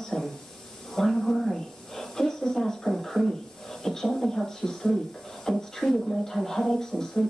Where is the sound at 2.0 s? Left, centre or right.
Centre.